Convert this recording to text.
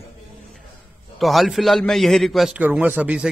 तो हाल फिलहाल मैं यही रिक्वेस्ट करूंगा सभी से।